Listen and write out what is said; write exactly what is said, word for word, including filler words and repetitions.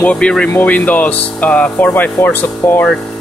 We'll be removing those uh, four by four support.